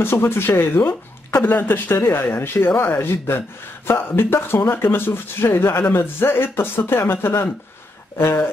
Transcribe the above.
سوف تشاهدون قبل أن تشتريها، يعني شيء رائع جدا. فبالضغط هنا كما سوف تشاهدون علامة زائد، تستطيع مثلا.